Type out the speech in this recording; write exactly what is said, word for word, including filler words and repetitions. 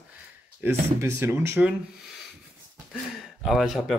Ist ein bisschen unschön, aber ich habe ja